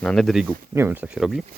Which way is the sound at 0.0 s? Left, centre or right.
Centre.